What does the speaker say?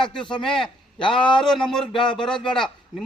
ಆಗ್ತೀವಿ ಸ್ವಾಮಿ. ಯಾರು ನಮ್ಮೂರಿಗೆ ಬರೋದು ಬೇಡ. ನಿಮ್ಮ.